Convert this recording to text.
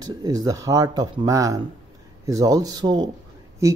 Is the heart of man is also.